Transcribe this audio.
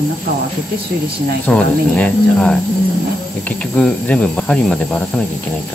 中を開けて修理しないとダメになっちゃう。はい。で、結局全部針までばらさなきゃいけない。